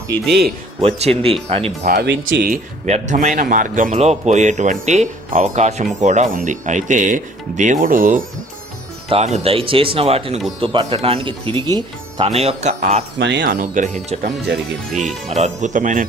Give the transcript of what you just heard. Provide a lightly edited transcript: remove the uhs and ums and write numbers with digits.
ఇది వచ్చింది అని భావించి వ్యర్థమైన మార్గంలో పోయేటువంటి అవకాశం కూడా ఉంది. అయితే దేవుడు తాను దయచేసిన వాటిని గుర్తుపట్టడానికి తిరిగి తన యొక్క ఆత్మనే అనుగ్రహించటం జరిగింది. మరి అద్భుతమైన.